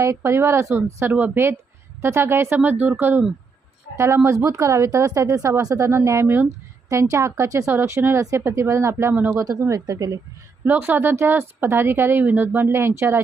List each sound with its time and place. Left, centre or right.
0.0 s speech: right
3.9 s speech: right
6.8 s speech: right
9.8 s speech: right
10.7 s speech: right